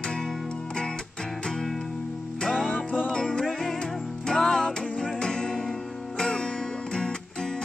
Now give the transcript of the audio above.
Purple rain, purple rain. Ooh.